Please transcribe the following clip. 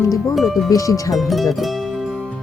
দিব, নয়তো বেশি ঝাল হয়ে যাবে।